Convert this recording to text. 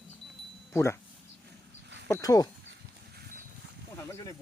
พูดอ่ะ ปะโถ